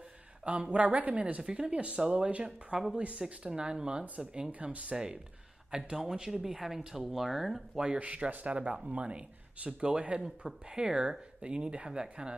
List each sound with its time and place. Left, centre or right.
0.5 s speech: right
1.4 s speech: centre
7.0 s speech: centre
7.7 s speech: centre
8.0 s speech: right